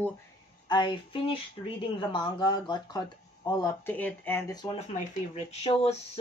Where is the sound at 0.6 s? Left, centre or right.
Centre.